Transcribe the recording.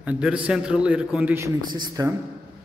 And there is central air conditioning system.